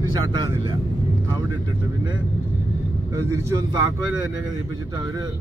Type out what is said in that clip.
സ്റ്റാർട്ടാകുന്നില്ല. അവിടെ ഇട്ടിട്ട് പിന്നെ തിരിച്ചു വന്ന് താക്കോല് തന്നെ ഏൽപ്പിച്ചിട്ട് അവര്.